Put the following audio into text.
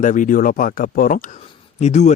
இந்த வீடியோவில் பார்க்க போகிறோம். இது.